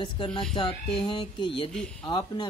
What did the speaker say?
करना चाहते हैं कि यदि आपने।